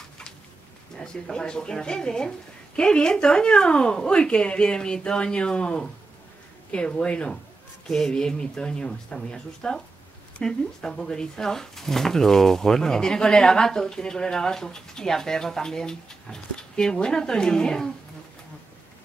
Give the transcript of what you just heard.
A ver si es capaz de coger la salchicha. ¡Qué bien, Toño! ¡Uy, qué bien, mi Toño! ¡Qué bueno! ¡Qué bien, mi Toño! Está muy asustado. Está un poco erizado. Pero, bueno. Porque tiene que oler a gato, tiene que oler a gato. Y a perro también. Qué bueno, Toño, mira.